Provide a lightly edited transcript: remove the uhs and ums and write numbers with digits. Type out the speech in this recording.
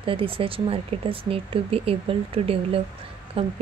The research marketers need to be able to develop.